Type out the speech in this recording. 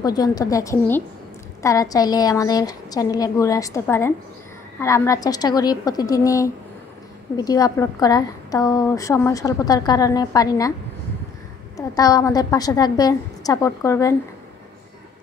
পর্যন্ত দেখেননি, তারা চাইলে আমাদের চ্যানেলে ঘুরে আসতে পারেন। আর আমরা চেষ্টা করি প্রতিদিনই ভিডিও আপলোড করার, তাও সময় স্বল্পতার কারণে পারি না। তো তাও আমাদের পাশে থাকবেন, সাপোর্ট করবেন।